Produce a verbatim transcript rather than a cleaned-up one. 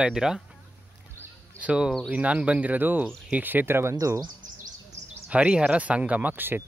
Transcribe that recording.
ಇದ್ದೀರಾ. ಸೊ ನಾನು ಬಂದಿರೋದು ಈ ಕ್ಷೇತ್ರ ಬಂದು ಹರಿಹರ ಸಂಗಮ ಕ್ಷೇತ್ರ.